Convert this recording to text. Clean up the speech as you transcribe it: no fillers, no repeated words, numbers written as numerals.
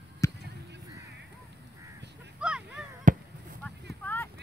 Cepat.